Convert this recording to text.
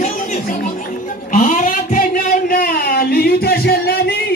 አራተኛውና ልዩ ተሸላሚ።